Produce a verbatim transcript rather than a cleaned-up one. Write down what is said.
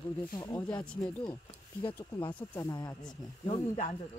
그래서 어제 아침에도 비가 조금 왔었잖아요, 아침에. 여기 근데 안 젖어.